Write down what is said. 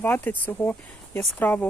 Цього яскравого.